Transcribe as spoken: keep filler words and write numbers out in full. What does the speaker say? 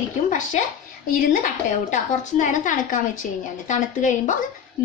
ഇരിക്കും, പക്ഷെ ഇരുന്ന് കട്ടയാവും കേട്ടോ. കുറച്ച് നേരം തണുക്കാൻ വെച്ച് കഴിഞ്ഞാൽ, തണുത്ത് കഴിയുമ്പോൾ അത്.